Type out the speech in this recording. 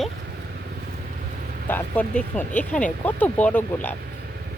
তারপর দেখুন এখানে কত বড় গোলাপ।